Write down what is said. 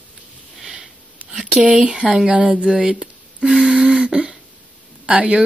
Okay, I'm gonna do it. Are you